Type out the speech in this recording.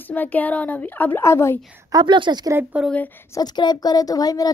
मैं कह रहा हूँ ना अभी, अब भाई आप लोग सब्सक्राइब करोगे, सब्सक्राइब करें तो भाई मेरा।